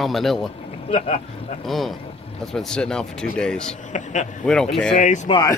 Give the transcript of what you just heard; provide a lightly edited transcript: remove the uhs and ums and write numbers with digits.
Salmonella. That's been sitting out for 2 days. We don't care. In the same spot.